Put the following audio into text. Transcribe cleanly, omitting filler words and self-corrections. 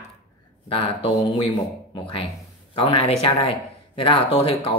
Ta tô nguyên một hàng. Câu này thì sao đây? Người ta tô theo cầu.